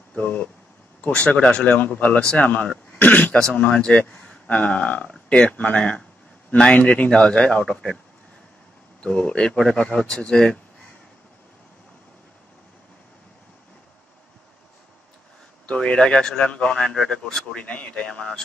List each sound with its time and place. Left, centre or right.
0.1 s speech: centre
4.1 s a sound: centre
5.1 s speech: centre
9.0 s speech: centre
15.6 s speech: centre